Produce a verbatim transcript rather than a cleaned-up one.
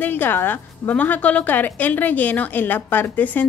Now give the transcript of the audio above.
Delgada, vamos a colocar el relleno en la parte central.